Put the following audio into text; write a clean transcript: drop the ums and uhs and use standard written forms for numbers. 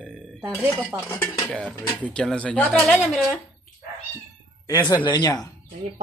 Tan ricos, papá. Qué rico. ¿Y quién le enseñó? Otra leña, mire, ve. Esa es leña. Sí.